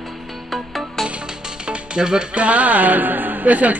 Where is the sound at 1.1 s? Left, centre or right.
Centre.